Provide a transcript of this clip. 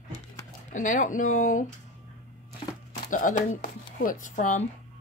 And I don't know the other who it's from.